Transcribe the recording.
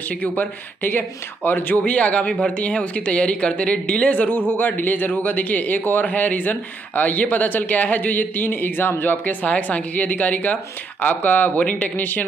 के ऊपर, ठीक है। और जो भी आगामी भर्ती है उसकी तैयारी करते रहे। डिले ज़रूर होगा, डिले ज़रूर होगा। देखिए एक और है रीज़न, ये पता चल के आया है जो ये 3 एग्ज़ाम जो आपके सहायक सांख्यिकी अधिकारी का, आपका बोरिंग टेक्नीशियन।